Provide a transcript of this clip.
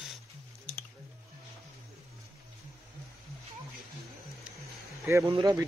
ঠিক আছে বন্ধুরা।